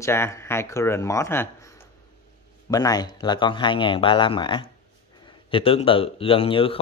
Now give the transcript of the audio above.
High Current Mode ha. Bên này là con 2000 ba la mã. Thì tương tự gần như.